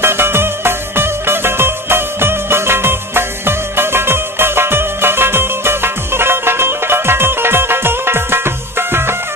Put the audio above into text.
(no speech)